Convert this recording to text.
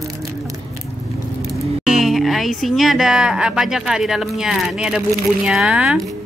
Nih, isinya ada apa aja Kak di dalamnya? Ini ada bumbunya.